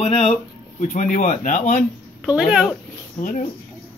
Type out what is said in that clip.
One out. Which one do you want? That one? Pull it out. Pull it out.